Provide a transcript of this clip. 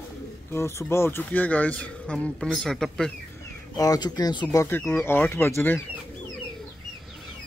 तो सुबह हो चुकी है गाइस, हम अपने सेटअप पे आ चुके हैं। सुबह के कोई 8 बज रहे।